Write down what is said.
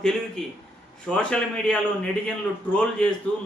తెలివికి సోషల్ మీడియాలో నెటిజన్లు ట్రోల్ చేస్తూ.